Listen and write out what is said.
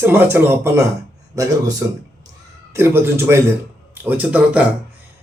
సింహాచలం అప్పన్న దగ్గరకు వస్తుంది. తిరుపతి నుంచి బయలుదేరి వచ్చిన తర్వాత.